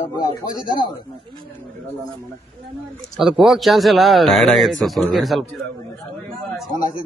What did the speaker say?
ಅದಕ್ಕೆ ಹೋಗಕ್ ಚಾನ್ಸ್ ಇಲ್ಲ. Tired ಆಗೈತೆ ಸ್ವಲ್ಪ ಅದು. ಸ್ವಲ್ಪ.